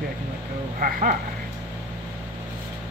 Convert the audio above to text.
I can let go. Ha ha!